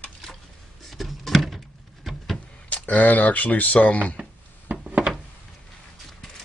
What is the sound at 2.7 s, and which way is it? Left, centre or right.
Speech, left.